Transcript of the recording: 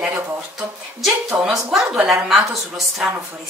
L'aeroporto, gettò uno sguardo allarmato sullo strano fuoristrada.